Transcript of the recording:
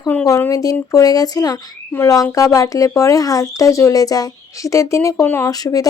এখন গরমের দিন পড়ে গেছে না, লঙ্কা বাটলে পরে হাতটা জ্বলে যায়। শীতের দিনে কোনো অসুবিধা।